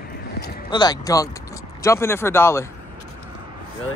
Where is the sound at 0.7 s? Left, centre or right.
Centre.